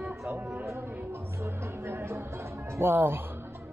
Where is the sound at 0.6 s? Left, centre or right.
Right.